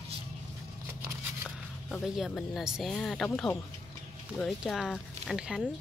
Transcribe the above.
Và bây giờ mình sẽ đóng thùng gửi cho anh Khánh.